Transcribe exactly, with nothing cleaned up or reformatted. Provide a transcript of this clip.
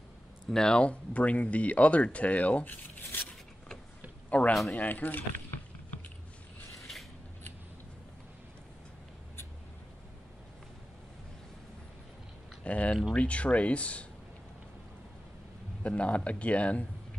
Now bring the other tail around the anchor. And retrace the knot again.